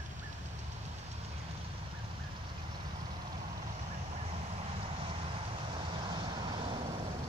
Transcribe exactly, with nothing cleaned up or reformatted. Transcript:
(no speech)